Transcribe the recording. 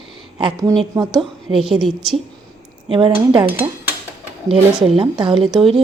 1 minute মতো রেখে দিচ্ছি। এবার আমি ডালটা ঢেলে ফেললাম। তাহলে তৈরি।